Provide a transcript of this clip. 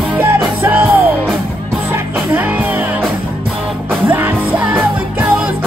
Get it sold, second hand. That's how it goes.